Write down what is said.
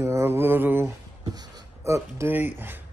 A little update.